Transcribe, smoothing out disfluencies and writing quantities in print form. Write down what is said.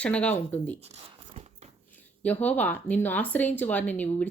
రక్షణగా ఉంటుంది. యెహోవా, నిన్ను ఆశ్రయించు వారిని నీవు.